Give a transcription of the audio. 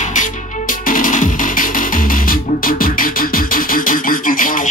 (no speech)